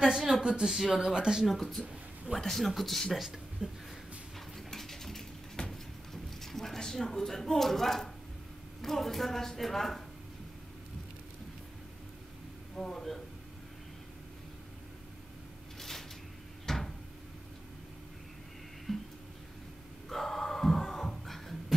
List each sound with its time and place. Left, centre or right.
0.0 s speech: centre
1.1 s speech: centre
1.4 s speech: centre
3.6 s speech: right
4.6 s a sound: centre
6.4 s speech: centre
12.7 s speech: centre
15.8 s a sound: centre
16.6 s cupboard open or close: centre
18.9 s music: centre
20.1 s music: centre